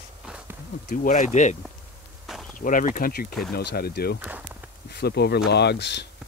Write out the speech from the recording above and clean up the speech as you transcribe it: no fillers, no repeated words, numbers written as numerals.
Do what I did. Which is what every country kid knows how to do. Flip over logs.